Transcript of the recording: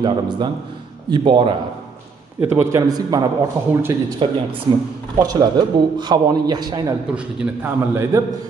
Uylarimizdan iborat. Aytib o'tganimizdek, mana bu orqa hovlichaga chiqadigan qismi ochiladi. Bu havoning yaxshi aylanib turishligini ta'minlaydi.